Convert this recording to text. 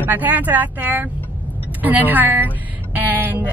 My parents are back there, and then her and